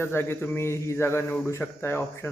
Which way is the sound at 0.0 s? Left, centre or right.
Left.